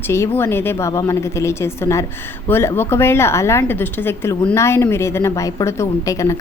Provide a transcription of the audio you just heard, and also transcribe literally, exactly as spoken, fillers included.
చేయవు అనేదే బాబా మనకు తెలియజేస్తున్నారు. ఒకవేళ అలాంటి దుష్టశక్తులు ఉన్నాయని మీరు ఏదైనా భయపడుతూ ఉంటే కనుక.